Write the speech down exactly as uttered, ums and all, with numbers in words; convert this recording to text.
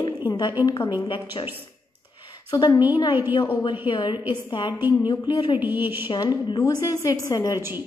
In the incoming lectures. So the main idea over here is that the nuclear radiation loses its energy.